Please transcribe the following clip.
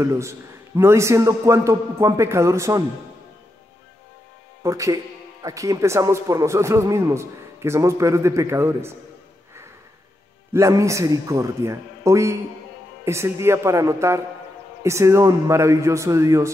No diciendo cuán pecador son, porque aquí empezamos por nosotros mismos, que somos peores de pecadores. La misericordia. Hoy es el día para notar ese don maravilloso de Dios.